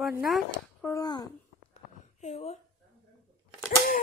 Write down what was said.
But not for long. Hey, what?